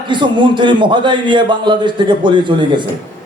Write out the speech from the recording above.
কিছু মন্ত্রী মহোদয় নিয়ে বাংলাদেশ থেকে পালিয়ে চলে গেছে।